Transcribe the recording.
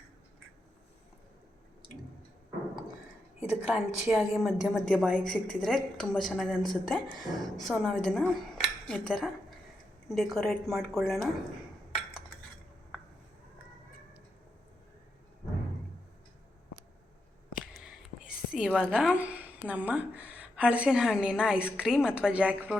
ಇದು ಕ್ರಂಚಿಯಾಗಿ ಮಧ್ಯೆ ಮಧ್ಯೆ ಬಾಯಿಗೆ ಸಿಗ್ತಿದ್ರೆ ತುಂಬ ಚೆನ್ನಾಗಿ ಅನಿಸುತ್ತೆ. ಸೊ ನಾವು ಇದನ್ನು ಈ ಥರ ಡೆಕೋರೇಟ್ ಮಾಡ್ಕೊಳ್ಳೋಣ. ಇವಾಗ ನಮ್ಮ ಹಲಸಿನ ಹಣ್ಣಿನ ಐಸ್ ಕ್ರೀಮ್ ಅಥವಾ ಜಾಕ್ ಫ್ರೂಟ್.